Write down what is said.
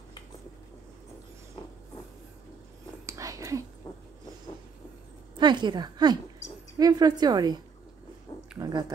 Hai, hai. Hai, Kira, hai. Vin frățiorii. Gata.